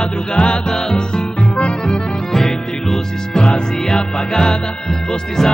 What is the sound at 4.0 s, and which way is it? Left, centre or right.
Music, left.